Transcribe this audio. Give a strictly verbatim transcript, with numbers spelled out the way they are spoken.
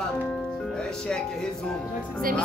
É cheque, é resumo.